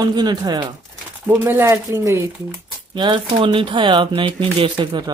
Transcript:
Phone क्यों नहीं उठाया? वो मैं लैटरिन गई थी। यार, फोन नहीं उठाया आपने, इतनी देर से कर रहा।